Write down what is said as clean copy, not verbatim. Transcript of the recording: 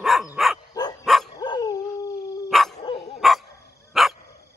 (no speech)